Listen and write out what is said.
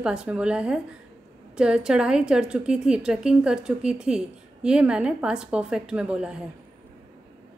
Past में बोला है। चढ़ाई चढ़ चुकी थी, ट्रैकिंग कर चुकी थी, ये मैंने पास्ट परफेक्ट में बोला है।